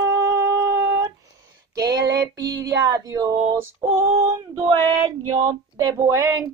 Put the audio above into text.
Que le pide a Dios un dueño de buen